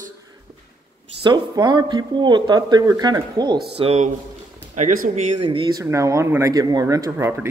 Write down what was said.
So far, people thought they were kind of cool, so I guess we'll be using these from now on when I get more rental property.